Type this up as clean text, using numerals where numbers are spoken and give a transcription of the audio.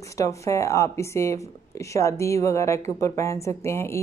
Stuff है, आप इसे शादी वगैरह के ऊपर पहन सकते हैं।